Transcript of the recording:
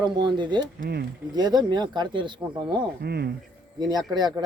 బాగుంది ఇది. ఇదేదో మేము కడ తెలుసుకుంటాము. దీన్ని ఎక్కడ.